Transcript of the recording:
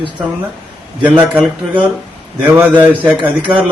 ఉన్నా జిల్లా కలెక్టర్ గారు, దేవాదాయ శాఖ అధికారులు.